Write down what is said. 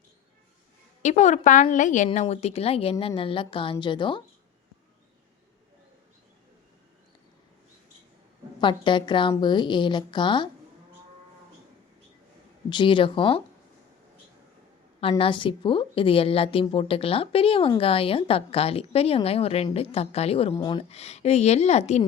இப்போ ஒரு பேனில் எண்ணெய் ஊற்றிக்கலாம். எண்ணெய் நல்லா காஞ்சதும் பட்டை, கிராம்பு, ஏலக்காய், ஜீரகம், அன்னாசிப்பூ இது எல்லாத்தையும் போட்டுக்கலாம். பெரிய வெங்காயம், தக்காளி, பெரிய வெங்காயம் ஒரு 2, தக்காளி ஒரு 3, இது எல்லாத்தையும்.